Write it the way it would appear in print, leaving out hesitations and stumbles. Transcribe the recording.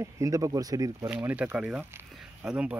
இந்த பக்கம் ஒரு செடி இருக்குது பாருங்கள், மணி தக்காளி தான். அதுவும் பாருங்கள்.